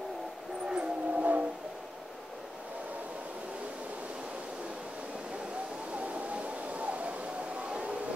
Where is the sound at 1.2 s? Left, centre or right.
Right.